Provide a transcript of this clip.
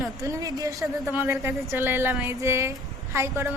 নতুন ভিডিওর সাথে তোমাদের কাছে চলে এলাম। এই যে হাই করো।